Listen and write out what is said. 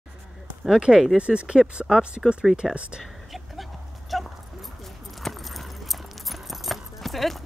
Okay, this is Kip's obstacle 3 test. Kip, come on, jump. Sit.